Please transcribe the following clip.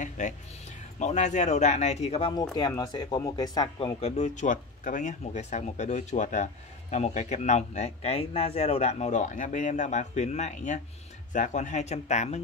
Đấy. Mẫu laser đầu đạn này thì các bác mua kèm nó sẽ có một cái sạc và một cái đuôi chuột các bác nhé, một cái sạc, một cái đuôi chuột và một cái kẹp nòng. Đấy, cái laser đầu đạn màu đỏ nhá, bên em đang bán khuyến mại nhá, giá còn 280.